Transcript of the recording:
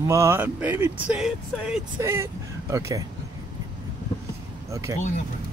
Come on, baby, say it, say it, say it. Okay. Okay. Pulling up right.